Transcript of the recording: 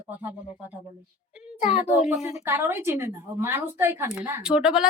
কথা বলো, কথা বলো। ছেলে তো কারোরই চিনে না, ও মানুষ তো এখানে না। ছোটবেলা।